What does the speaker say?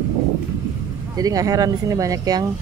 Jadi nggak heran di sini banyak yang